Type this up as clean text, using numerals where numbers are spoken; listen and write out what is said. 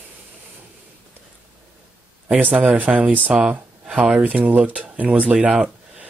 I guess now that I finally saw how everything looked and was laid out,